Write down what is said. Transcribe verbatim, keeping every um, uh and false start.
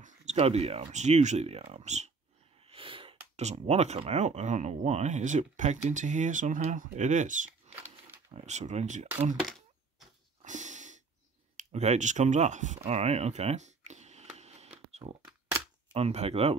It's gotta be the arms. Usually the arms. Doesn't want to come out. I don't know why. Is it pegged into here somehow? It is. Right, so do I need to un... Okay, it just comes off. Alright, okay. So we'll unpeg that.